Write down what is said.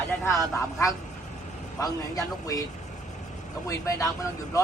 ายใจเข้าสามครั้ง ฟังเสียงยันนกหวีด นกหวีดไม่ดังไม่ต้องหยุดรถ